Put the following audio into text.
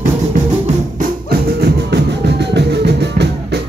(no speech)